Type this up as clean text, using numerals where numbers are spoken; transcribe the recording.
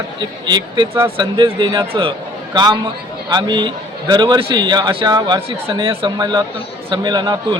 एक एकतेचा संदेश देण्याचं काम आम्ही दरवर्षी या अशा वार्षिक स्नेह संमेलनातून.